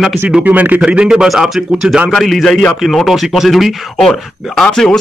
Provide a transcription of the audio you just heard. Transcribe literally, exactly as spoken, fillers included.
किसी डॉक्यूमेंट के खरीदेंगे, बस आपसे कुछ जानकारी ली जाएगी आपके नोट और सिक्कों से जुड़ी, और आपसे हो।